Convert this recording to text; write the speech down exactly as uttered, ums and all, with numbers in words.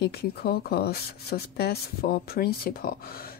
Hikiko's successful principal.